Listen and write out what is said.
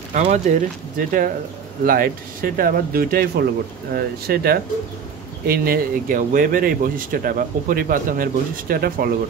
আমাদের যেটা লাইট সেটা আবার দুইটাই ফলো করতে, সেটা এই ওয়েভের এই বৈশিষ্ট্যটা বা উপরিপাতনের বৈশিষ্ট্যটা ফলো করতে।